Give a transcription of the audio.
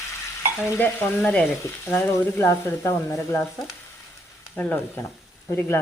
അതിന്റെ 1.5 ഇരട്ടി, അതായത് ഒരു ഗ്ലാസ് എടുത്താൽ 1.5 ഗ്ലാസ് വെള്ളം ഒഴിക്കണം. ഒരു ഗ്ലാസ്.